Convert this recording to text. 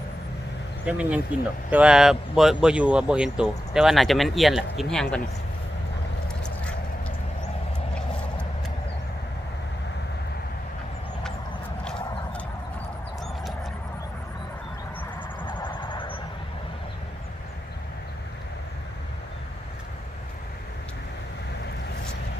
แต่มันยังกินดอก แต่ว่าบ่อยู่ครับ บ่เห็นโต แต่ว่าน่าจะแม่นเอี่ยนแหละ กินแฮงปานนี้